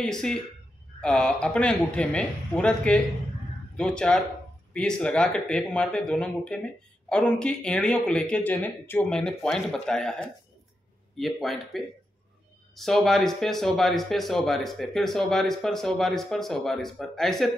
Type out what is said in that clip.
इसी अपने अंगूठे में उड़द के 2-4 पीस लगा के टेप मार दे दोनों अंगूठे में, और उनकी एड़ियों को लेके जो मैंने पॉइंट बताया है, ये पॉइंट पे 100 बार इस पे, 100 बार इस पे, 100 बार इस पे, फिर 100 बार इस पर, 100 बार इस पर, 100 बार इस पर, ऐसे।